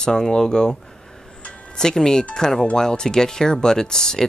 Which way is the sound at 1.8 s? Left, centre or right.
Centre.